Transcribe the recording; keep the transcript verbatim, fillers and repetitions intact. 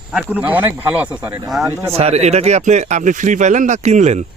আর কোনো না, অনেক ভালো আছে স্যার এটা। ভালো। স্যার, এটা কি আপনি আপনি ফ্রি পাইলেন না কিনলেন?